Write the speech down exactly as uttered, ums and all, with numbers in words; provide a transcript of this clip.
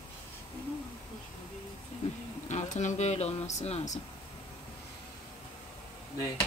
Altının böyle olması lazım. Ne?